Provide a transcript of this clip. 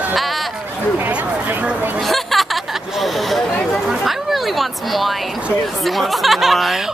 I really want some wine. You want some wine?